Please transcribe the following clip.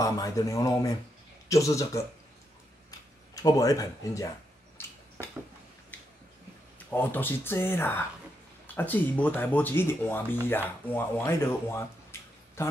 买的牛肉面就是这个，我无咧骗，真正。哦，就是这啦。啊，这伊无代无志，一直换味啦，换换彼落换。他。